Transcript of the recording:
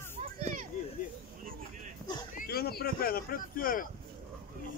Отивай напред, бе, напред отивай, бе.